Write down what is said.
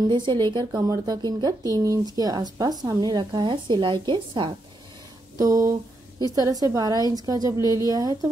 कंधे से लेकर कमर तक इनका 3 इंच के आसपास हमने रखा है सिलाई के साथ। तो इस तरह से 12 इंच का जब ले लिया है तो।